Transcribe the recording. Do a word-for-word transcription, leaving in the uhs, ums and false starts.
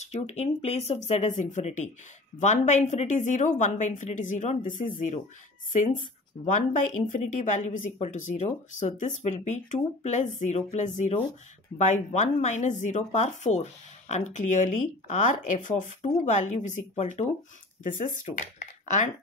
In place of z as infinity, one by infinity zero, one by infinity zero, and this is zero. Since one by infinity value is equal to zero, so this will be two plus zero plus zero by one minus zero power four, and clearly our f of two value is equal to this is two. And